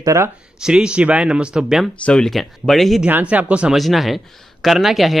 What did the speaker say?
तरह श्री शिवाय नमस्तुभ्यम सभी लिखें। बड़े ही ध्यान से आपको समझना है, करना क्या है।